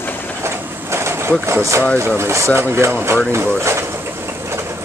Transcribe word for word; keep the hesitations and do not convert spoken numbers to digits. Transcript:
Look at the size on these seven gallon burning bush.